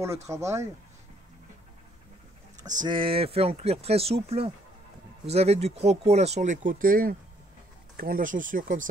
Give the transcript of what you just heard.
Pour le travail, c'est fait en cuir très souple. Vous avez du croco là sur les côtés, qui rend la chaussure comme ça.